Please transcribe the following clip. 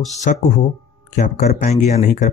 शक हो कि आप कर पाएंगे या नहीं कर।